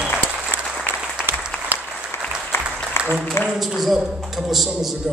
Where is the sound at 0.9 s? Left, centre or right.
Right.